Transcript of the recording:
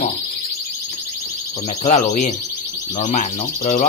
Pues mezclarlo bien, normal, ¿no? Pero lo